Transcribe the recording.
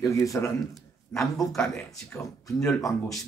여기서는 남북 간에 지금 분열왕국 시대.